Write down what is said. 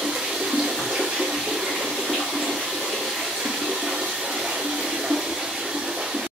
(no speech)